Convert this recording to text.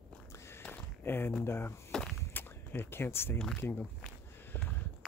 And it can't stay in the kingdom.